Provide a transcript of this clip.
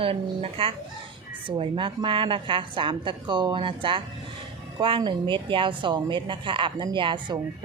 งินนะคะ สวยมากๆนะคะ3ตะกอนะจ๊ะ กว้าง1 เมตร ยาว2 เมตรนะคะอาบน้ำยาส่ง